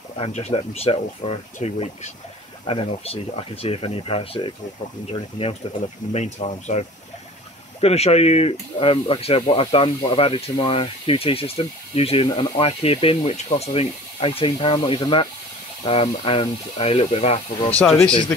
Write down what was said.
and just let them settle for 2 weeks, and then obviously I can see if any parasitical problems or anything else develop in the meantime. So I'm going to show you, like I said, what I've done, what I've added to my QT system using an IKEA bin, which costs I think £18, not even that, and a little bit of Alfagrog. So this is the